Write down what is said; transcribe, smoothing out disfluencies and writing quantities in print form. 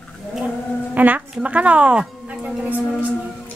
Enak, dimakan loh. Ada manis-manisnya.